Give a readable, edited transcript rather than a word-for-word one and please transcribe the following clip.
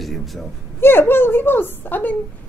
Himself. Yeah, well, he was. I mean,